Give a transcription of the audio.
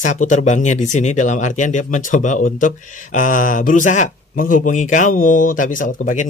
Sapu terbangnya di sini dalam artian dia mencoba untuk berusaha menghubungi kamu, tapi sahabat kebagian.